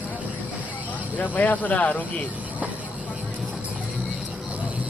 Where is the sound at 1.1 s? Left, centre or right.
Left.